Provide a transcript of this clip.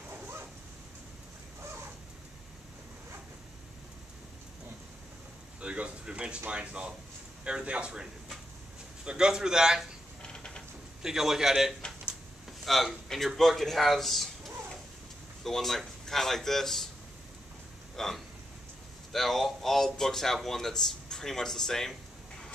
So it goes through dimension lines and all everything else for engine. So go through that, take a look at it. In your book, it has the one like kind of like this. That all books have one that's pretty much the same.